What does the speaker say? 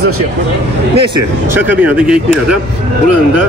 Şey yapmak. Neyse, şaka bir yana, geyik bir yana, buranın da.